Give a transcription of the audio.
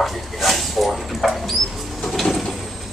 5940.